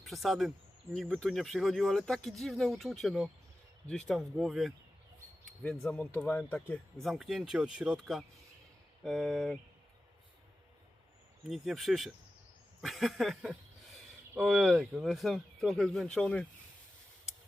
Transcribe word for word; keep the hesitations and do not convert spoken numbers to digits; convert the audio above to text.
Przesady, nikt by tu nie przychodził, ale takie dziwne uczucie, no, gdzieś tam w głowie. Więc zamontowałem takie zamknięcie od środka. Eee, nikt nie przyszedł. Ojejku, no jestem trochę zmęczony.